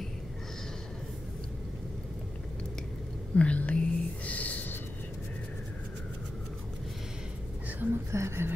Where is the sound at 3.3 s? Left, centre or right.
Left.